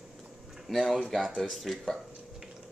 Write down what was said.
Now we've got those three.